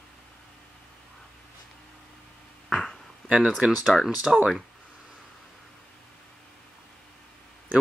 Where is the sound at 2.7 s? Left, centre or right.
Centre.